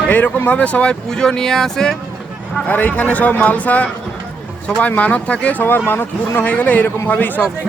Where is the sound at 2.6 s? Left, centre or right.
Centre.